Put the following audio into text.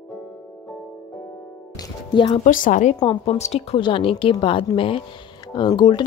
यहाँ पर सारे पॉम पॉम स्टिक हो जाने के बाद मैं गोल्डन।